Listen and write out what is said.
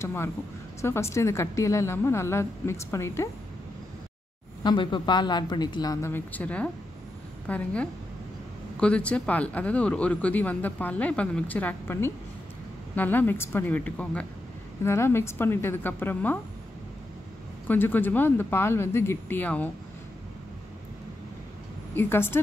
கஷ்டமாக இருக்கும். So first இந்த கட்டியெல்லாம் இல்லாமல் நல்லா மிக்ஸ் பண்ணிவிட்டு நம்ம இப்போ பால் ஆட் பண்ணிக்கலாம். அந்த மிக்சரை பாருங்கள், கொதித்த பால், அதாவது ஒரு கொதி வந்த பாலில் இப்போ அந்த மிக்சர் ஆட் பண்ணி நல்லா மிக்ஸ் பண்ணி விட்டுக்கோங்க. இதெல்லாம் மிக்ஸ் பண்ணிட்டதுக்கப்புறமா கொஞ்சம் கொஞ்சமாக அந்த பால் வந்து கெட்டியாகும். இது கஸ்டர்ட்.